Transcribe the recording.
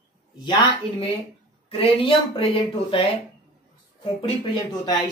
या इनमें cranium present होता है, खोपड़ी प्रेजेंट होता है।